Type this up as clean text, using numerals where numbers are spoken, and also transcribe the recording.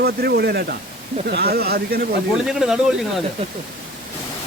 പത്തിരി പൊളിയല്ലേട്ടാ, ആദ്യം തന്നെ. പൊളിഞ്ഞിക്കണ്, നടു പൊളിഞ്ഞിക്കണ.